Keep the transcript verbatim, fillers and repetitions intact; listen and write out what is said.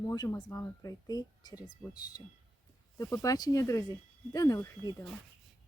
Можемо з вами пройти через будь-що. До побачення, друзі! До нових відео!